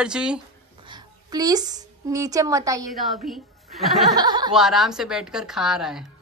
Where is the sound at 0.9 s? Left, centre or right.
Centre.